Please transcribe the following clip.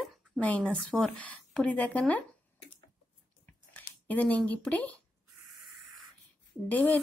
minus 4. புரியுதா கண்ணு? இதை நீங்கள் இப்படி டிவைட்.